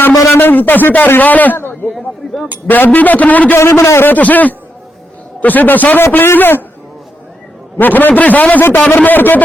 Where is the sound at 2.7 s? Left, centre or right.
Left.